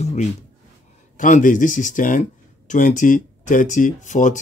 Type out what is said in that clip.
Read. Count this. This is 10, 20, 30, 40.